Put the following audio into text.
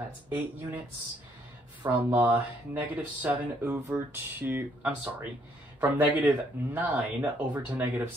That's 8 units. From negative 7 over to, I'm sorry, from negative 9 over to negative